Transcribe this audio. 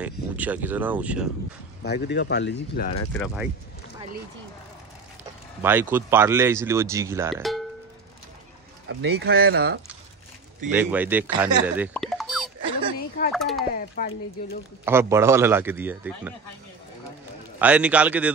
ऊंचा, कितना ऊंचा। भाई को दिखा, पार्ले जी खिला रहा है तेरा भाई। पार्ले जी। भाई खुद पार्ले है इसलिए वो जी खिला रहा है। अब नहीं खाया ना तो देख भाई देख, खा नहीं रहा, देख। लोग नहीं खाता है पार्ले जो लोग। और बड़ा वाला ला के दिया है, देखना। अरे निकाल के दे।